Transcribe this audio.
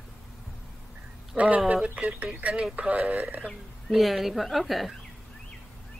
I guess it would just be any part. Yeah, any part. Okay.